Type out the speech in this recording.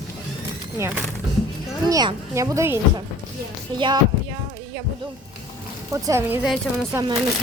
Ні. Ні, я буду інше. Я буду. Оце, мені здається, воно саме.